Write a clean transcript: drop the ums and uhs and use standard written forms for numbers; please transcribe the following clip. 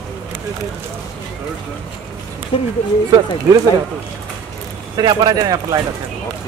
Sir धीरे से। Sir यहाँ पर आ जाना, यहाँ पर लाइट अच्छा है।